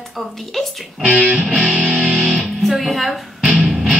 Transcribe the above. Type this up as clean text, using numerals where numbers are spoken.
Of the A string. So you have.